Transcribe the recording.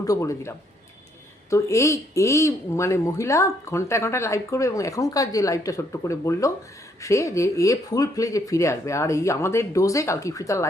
উল্টো বলে দিলাম। তো এই এই মানে মহিলা ঘন্টায় ঘন্টায় লাইভ করবে এবং এখনকার যে লাইভটা ছোট্ট করে বললো সে যে এ ফুল ফ্লেজে ফিরে আসবে। আর এই আমাদের ডোজে কালকে ঈপ্সিতার লাইভ।